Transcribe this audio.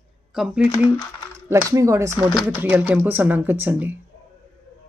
Completely Lakshmi goddess motif with real kempus and uncuts అండి.